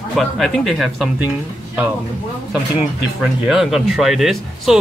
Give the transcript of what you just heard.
But I think they have something different here. I'm gonna try this. So